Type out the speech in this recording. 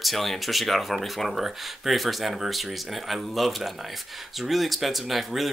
Griptilian. Trisha got it for me for one of our very first anniversaries, and I loved that knife. It was a really expensive knife, really,